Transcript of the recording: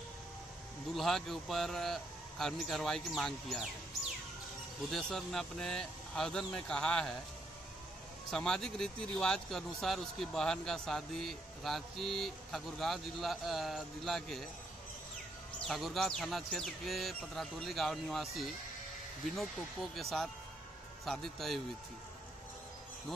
दूल्हा के ऊपर कानूनी कार्रवाई की मांग किया है। बुद्धेश्वर ने अपने आवेदन में कहा है, सामाजिक रीति रिवाज के अनुसार उसकी बहन का शादी रांची ठाकुरगांव जिला के ठाकुरगांव थाना क्षेत्र के पतराटोली गांव निवासी विनोद टोप्पो के साथ शादी तय हुई थी।